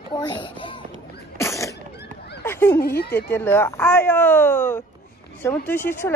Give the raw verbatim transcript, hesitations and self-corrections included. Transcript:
你一点点乐，哎呦，什么东西出来？